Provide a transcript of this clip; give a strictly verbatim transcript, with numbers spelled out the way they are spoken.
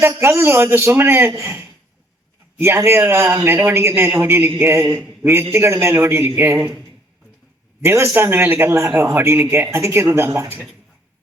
ಕಲ್ಲು ಅದು ಸುಮ್ಮನೆ ಯಾರ್ಯಾರ ಮೆರವಣಿಗೆ ಮೇಲೆ ಹೊಡಿಲಿಕ್ಕೆ, ವ್ಯಕ್ತಿಗಳ ಮೇಲೆ ಹೊಡಿಲಿಕ್ಕೆ, ದೇವಸ್ಥಾನದ ಮೇಲೆ ಕಲ್ಲು ಹೊಡಿಲಿಕ್ಕೆ ಅದಕ್ಕಿರುವುದಲ್ಲ.